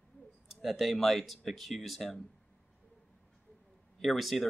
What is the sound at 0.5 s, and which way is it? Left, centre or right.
Speech, centre.